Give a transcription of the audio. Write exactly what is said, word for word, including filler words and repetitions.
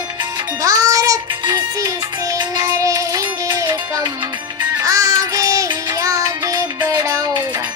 भारत किसी से न रहेंगे कम, आगे ही आगे बढ़ाऊंगा।